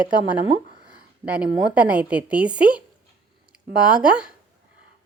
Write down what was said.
మనము దాని మూతనైతే తీసి బాగా.